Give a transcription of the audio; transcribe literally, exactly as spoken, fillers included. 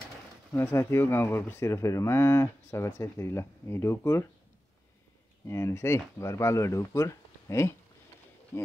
ल साथी हो, गाउँघरको सेरोफेरोमा स्वागत छ फेरि। ल, यो ढुकुर यहाँ हेर्नुहोस् है, घरपालुवा ढुकुर है।